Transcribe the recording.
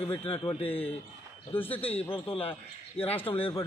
పెట్టినటువంటి దుస్థితి ఈ ప్రభుత్వంలో ఈ రాష్ట్రంలో ఏర్పడి.